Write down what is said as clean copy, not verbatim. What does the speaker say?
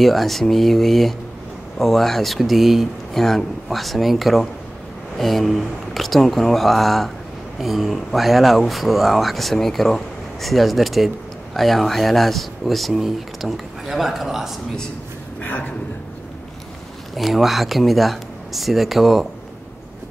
Aan sameeyey weeye oo waxaa isku dayey inaan wax sameyn karo. Kartoonkuna wuxuu ahaa waxyaalaha ugu fudud aan wax ka sameyn karo, sidaas darteed ayaan waxyaalahaas uga sameeyey kartoonka. Waxyaabaha kaloo aad samaysid maxaa ka mid ah? Waxaa ka mid ah sida kabo.